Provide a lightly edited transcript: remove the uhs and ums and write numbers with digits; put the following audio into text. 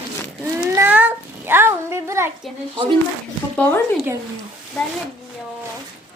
No. Ya oğlum bir bırak ya. Abi baba niye gelmiyor? Ben ne bileyim ya.